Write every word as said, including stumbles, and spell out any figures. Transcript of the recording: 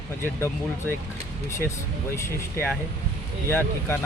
म्हणजे डंबुलचं एक विशेष वैशिष्ट्य आहे. या ठिकाणा.